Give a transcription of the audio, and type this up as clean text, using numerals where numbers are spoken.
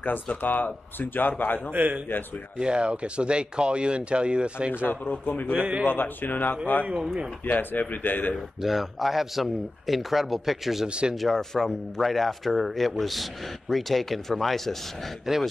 أصدقاء بسنجار بعدهم؟ إيه. Yes, we have. Yeah, okay. So they call you and tell you if things are. يخابروكم يقول لك الوضع شنو هناك؟ إيه، يوميا. Yes, every day they Yeah. I have some incredible pictures of Sinjar from right after it was retaken from ISIS. And it was